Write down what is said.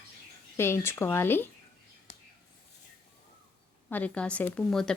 వేయించుకోవాలి. మరి కాసేపు మూత.